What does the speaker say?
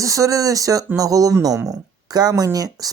Зосередився на головному – камені.